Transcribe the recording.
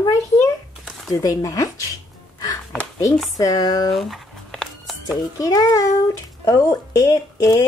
Right here? Do they match? I think so. Let's take it out. Oh, it